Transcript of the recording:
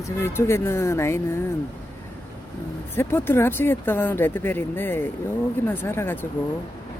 지금 이쪽에 있는 아이는 세 포트를 합식했던 레드벨인데 여기만 살아가지고.